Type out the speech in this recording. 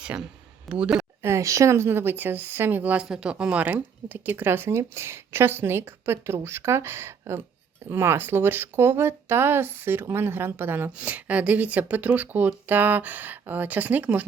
Буде. Що нам знадобиться? Самі, власне, то омари, такі красені, часник, петрушка, масло вершкове та сир. У мене гран падано. Дивіться, петрушку та часник можна.